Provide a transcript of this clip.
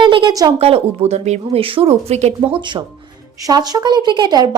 লিগের জমকালো উদ্বোধন, বীরভূমের শুরু ক্রিকেট মহোৎসব। সাত সকালে ক্রিকেটার।